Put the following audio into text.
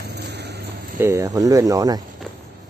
Để huấn luyện nó này.